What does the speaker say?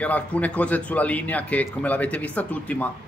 Alcune cose sulla linea che, come l'avete vista tutti, ma